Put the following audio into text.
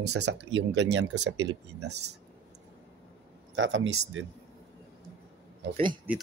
Yung ganyan ko sa Pilipinas. Kakamiss din. Okay, dito.